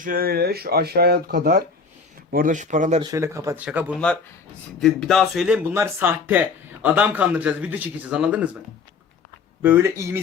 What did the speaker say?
Şöyle şu aşağıya kadar. Bu arada şu paraları şöyle kapat. Şaka bunlar. Bir daha söyleyeyim, bunlar sahte. Adam kandıracağız, video çekeceğiz, anladınız mı? Böyle iyi mi?